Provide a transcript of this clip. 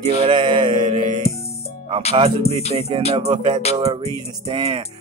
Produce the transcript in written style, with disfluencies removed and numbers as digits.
Get what I had, eh? I'm possibly thinking of a fact or a reason stand.